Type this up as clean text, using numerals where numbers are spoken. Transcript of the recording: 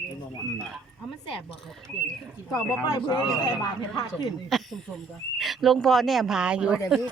เอามันแสบบ่ ก็บ่ไปเพื่อใส่บาตรให้พระกิน หลวงพ่อแนมหาอยู่ บ่ได้มี